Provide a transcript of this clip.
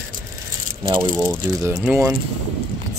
Now we will do the new one.